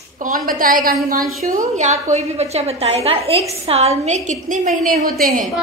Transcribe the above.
कौन बताएगा? हिमांशु या कोई भी बच्चा बताएगा, एक साल में कितने महीने होते हैं?